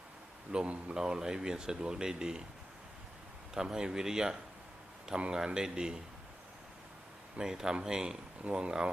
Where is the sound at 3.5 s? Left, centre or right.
Centre.